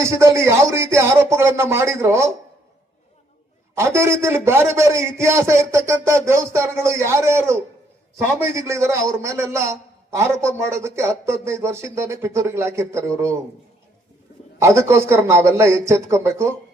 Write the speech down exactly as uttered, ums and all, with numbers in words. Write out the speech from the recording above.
ವಿಷಯದಲ್ಲಿ ಯಾವ ರೀತಿ ಆರೋಪಗಳನ್ನ ಮಾಡಿದ್ರು, ಅದೇ ರೀತಿಯಲ್ಲಿ ಬೇರೆ ಬೇರೆ ಇತಿಹಾಸ ಇರ್ತಕ್ಕಂಥ ದೇವಸ್ಥಾನಗಳು ಯಾರ್ಯಾರು ಸ್ವಾಮೀಜಿಗಳಿದಾರೆ ಅವ್ರ ಮೇಲೆಲ್ಲ ಆರೋಪ ಮಾಡೋದಕ್ಕೆ ಹತ್ತು ಹದಿನೈದು ವರ್ಷದಿಂದಾನೇ ಪಿತೂರಿಗಳು ಹಾಕಿರ್ತಾರೆ ಇವರು. ಅದಕ್ಕೋಸ್ಕರ ನಾವೆಲ್ಲ ಎಚ್ಚೆತ್ಕೊಬೇಕು.